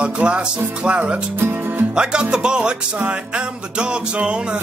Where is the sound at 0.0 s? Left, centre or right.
Centre.